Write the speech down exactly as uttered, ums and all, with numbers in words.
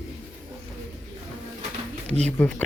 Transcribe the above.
Їх би.